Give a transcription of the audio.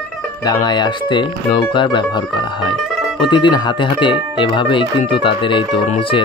ডাঙায় আসতে নৌকার ব্যবহার করা হয়। প্রতিদিন হাতে হাতে এভাবেই কিন্তু তাদের এই তরমুজের।